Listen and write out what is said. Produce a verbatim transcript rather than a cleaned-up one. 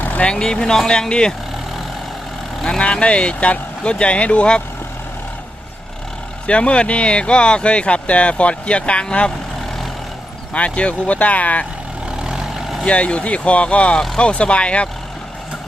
แรงดีพี่น้องแรงดี นานๆได้จัดรถใหญ่ให้ดูครับ เสียมืดนี่ก็เคยขับแต่ฟอร์ดเกียร์กลางนะครับ มาเจอคูโบต้า เกียร์อยู่ที่คอก็เข้าสบายครับ